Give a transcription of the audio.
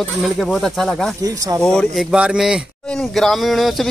मिलके बहुत अच्छा लगा। और एक बार मैं इन ग्रामीणों से भी।